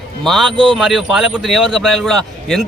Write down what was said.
మాకు మరియు పాలకుర్తి నియోజకవర్గ ప్రజలు కూడా ఎంతో.